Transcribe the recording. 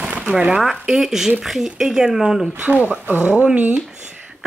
Voilà, et j'ai pris également donc pour Romy.